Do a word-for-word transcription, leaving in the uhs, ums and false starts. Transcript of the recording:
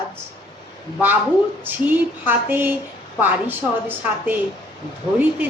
বাবু ছিপ হাতে পারিষদ সাথে ধরিতে।